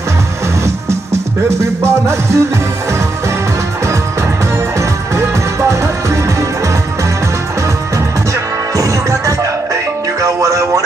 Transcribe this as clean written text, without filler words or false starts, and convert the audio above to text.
You got what I want.